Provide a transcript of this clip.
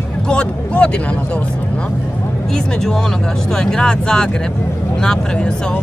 Godinama doslovno, između onoga što je grad Zagreb napravio sa